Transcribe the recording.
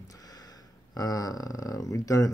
We don't